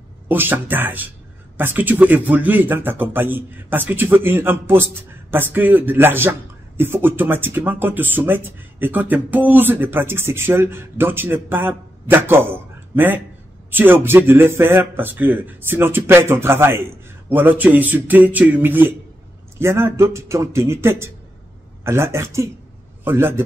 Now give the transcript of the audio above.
Au chantage. Parce que tu veux évoluer dans ta compagnie, parce que tu veux un poste, parce que de l'argent. Il faut automatiquement qu'on te soumette et qu'on t'impose des pratiques sexuelles dont tu n'es pas d'accord. Mais tu es obligé de les faire parce que sinon tu perds ton travail. Ou alors tu es insulté, tu es humilié. Il y en a d'autres qui ont tenu tête à l'ART. On l'a.